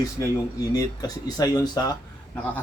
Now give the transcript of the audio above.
Niya yung init kasi isa yon sa nakaka